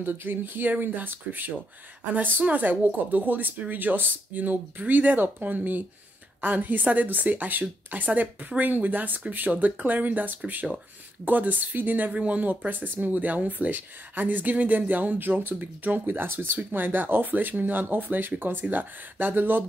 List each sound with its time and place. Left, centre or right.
0.0 s speech: right